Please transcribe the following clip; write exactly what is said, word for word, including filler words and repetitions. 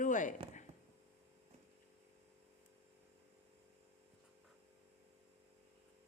ด้วย